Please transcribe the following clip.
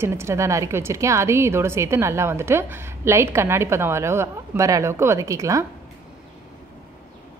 சின்ன சின்னதாக நறுக்கி வச்சுருக்கேன். அதையும் இதோடு சேர்த்து நல்லா வந்துட்டு லைட் கண்ணாடி பதம் வர அளவுக்கு வதக்கிக்கலாம்.